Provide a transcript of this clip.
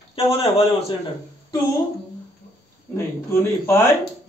क्या होता है volume of cylinder? 2 नहीं, 2 नहीं, पाई।